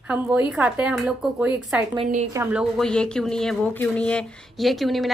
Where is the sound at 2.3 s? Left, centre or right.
Centre.